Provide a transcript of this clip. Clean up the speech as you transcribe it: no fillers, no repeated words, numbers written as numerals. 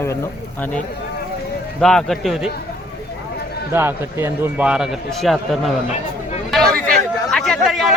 99 आणि 10 कट्टे होते, 10 कट्टे आणि दोन 12 कट्टे, 76 99.